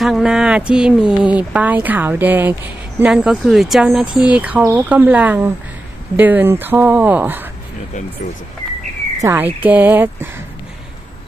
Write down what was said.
ข้างหน้าที่มีป้ายขาวแดง นั่นก็คือเจ้าหน้าที่เขากำลัง เดินท่อ สายแก๊ส